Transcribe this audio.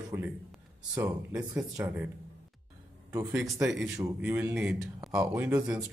Carefully. So let's get started. To fix the issue, you will need a Windows